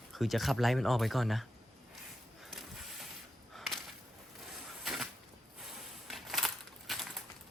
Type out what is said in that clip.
คือจะขับไล่มันออกไปก่อนนะ